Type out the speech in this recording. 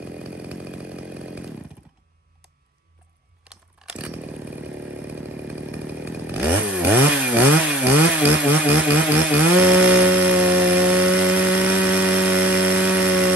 (no speech)